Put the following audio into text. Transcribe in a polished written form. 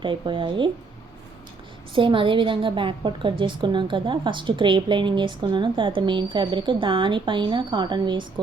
అయిపోయాయి. సేమ్ అదేవిధంగా back part cut చేసుకున్నాం కదా, first crepe lining వేసుకున్నాను, తర్వాత మెయిన్ ఫ్యాబ్రిక్, దానిపైన కాటన్.